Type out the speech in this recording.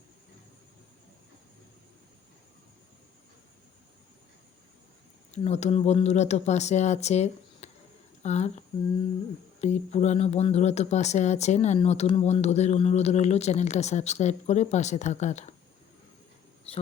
নতুন বন্ধুরা তো পাশে আছে, আর পুরানো বন্ধুরা তো পাশে আছেন, আর নতুন বন্ধুদের অনুরোধ রইল চ্যানেলটা সাবস্ক্রাইব করে পাশে থাকার।